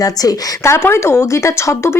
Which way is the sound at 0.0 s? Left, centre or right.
Left.